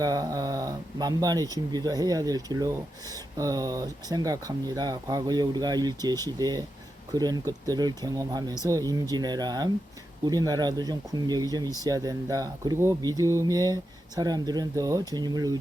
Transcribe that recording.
만반의 준비도 해야 될 줄로 생각합니다. 과거에 우리가 일제시대 그런 것들을 경험하면서 임진왜란, 우리나라도 좀 국력이 좀 있어야 된다. 그리고 믿음의 사람들은 더 주님을